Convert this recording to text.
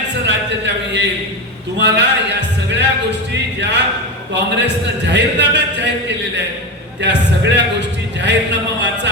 राज्य ज्यावेळी येईल, तुम्हाला या सगळ्या गोष्टी ज्या काँग्रेसनं जाहीरनाम्यात जाहीर केलेल्या आहेत, त्या सगळ्या गोष्टी जाहीरनामा वाचा.